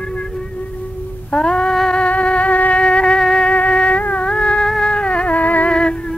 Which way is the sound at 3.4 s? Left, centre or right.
Left.